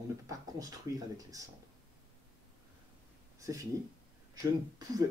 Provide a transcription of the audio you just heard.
On ne peut pas construire avec les cendres. C'est fini. Je ne pouvais.